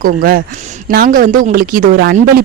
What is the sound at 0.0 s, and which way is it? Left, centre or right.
A woman's voice, right.